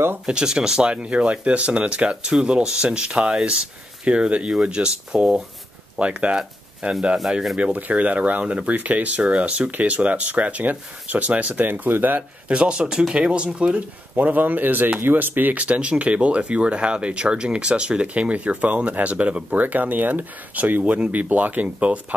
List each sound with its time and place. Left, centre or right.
0.3 s speech: centre; by 12.2 s right
12.2 s speech: right